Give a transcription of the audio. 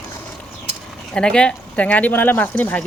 এনেকৈ টেঙা দি বনালে মাছখিনি ভাগি।